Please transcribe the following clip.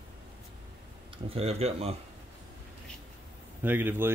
Okay, I've got my negative lead.